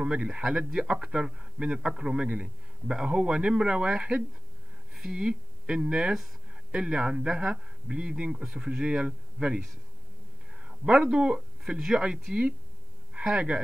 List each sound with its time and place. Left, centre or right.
0.0 s a man's voice: centre
4.9 s a sound: centre
5.2 s a man's voice: centre